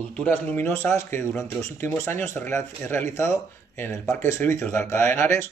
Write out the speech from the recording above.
Esculturas luminosas que durante los últimos años he realizado en el Parque de Servicios de Alcalá de Henares.